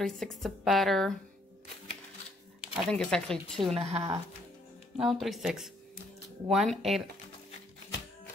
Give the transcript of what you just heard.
3/6 of butter. I think it's actually 2.5. No, 3/6. 1 8.